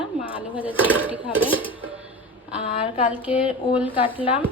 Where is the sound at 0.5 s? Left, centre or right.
Centre.